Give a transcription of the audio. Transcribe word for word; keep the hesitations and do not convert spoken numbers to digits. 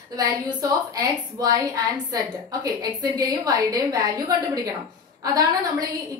Values of X, Y and Z. Okay, എക്സിന്റെയും വൈയുടെയും value കണ്ടുപിടിക്കണം. അതാണ് നമ്മൾ ഈ.